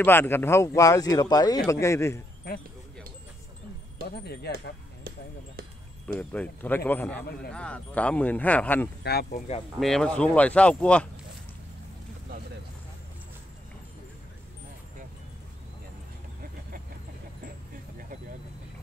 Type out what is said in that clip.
บ้านกันเฮาว่าสิเราไปบักใหญ่ดิ บ่ทันได้แยกครับ เปิดไว้เท่าไหร่ก็ว่าคั่น 35,000 ครับผมครับ แม่มันสูง 120 กว่า